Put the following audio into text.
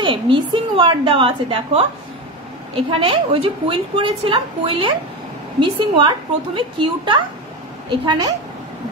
Missing word দেওয়া আছে। দেখো এখানে ওই যে কুইল পড়েছিলাম, কুইলের মিসিং ওয়ার্ড প্রথমে কিউটা এখানে।